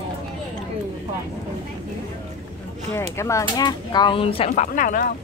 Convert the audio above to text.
Ok, cảm ơn nha. Còn sản phẩm nào nữa không?